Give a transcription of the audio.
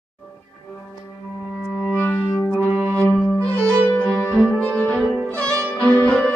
(no speech)